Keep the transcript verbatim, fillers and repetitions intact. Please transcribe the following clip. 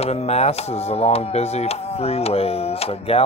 In masses along busy freeways. A